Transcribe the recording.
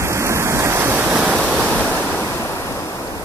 (no speech)